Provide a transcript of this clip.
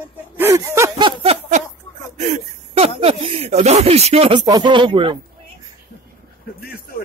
Давай еще раз попробуем.